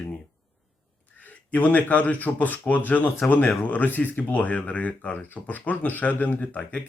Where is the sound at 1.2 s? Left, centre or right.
Left.